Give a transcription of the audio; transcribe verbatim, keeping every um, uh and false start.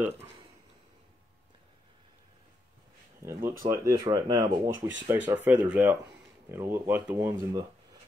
Up. And it looks like this right now, but once we space our feathers out, it'll look like the ones in the